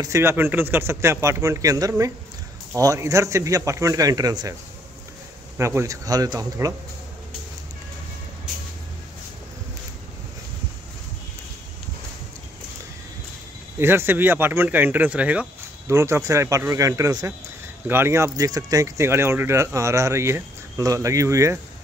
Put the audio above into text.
से भी आप एंट्रेंस कर सकते हैं अपार्टमेंट के अंदर में, और इधर से भी अपार्टमेंट का एंट्रेंस है। मैं आपको दिखा देता हूँ थोड़ा। इधर से भी अपार्टमेंट का एंट्रेंस रहेगा, दोनों तरफ से अपार्टमेंट का एंट्रेंस है। गाड़ियाँ आप देख सकते हैं कितनी गाड़ियाँ ऑलरेडी रह रही है, मतलब लगी हुई है।